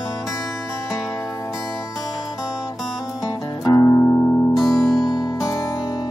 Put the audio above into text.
(no speech)